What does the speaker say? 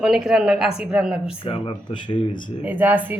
অনেক রান্না আসিফ রান্না করছে। কালার তো সেই হয়েছে। এই যে আসিফ।